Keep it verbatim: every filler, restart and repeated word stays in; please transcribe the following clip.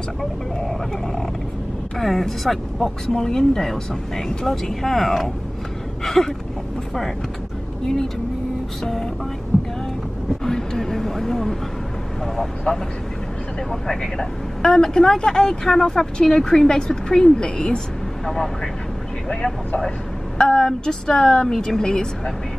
Oh my god, I hate my life. Oh, is this like Box Molly Day or something? Bloody hell. What the frick? You need to move so I can go. I don't know what I want. Um, can I get a caramel frappuccino cream base with cream, please? Caramel cream frappuccino, yeah, what size? Um, just a medium, please. A medium.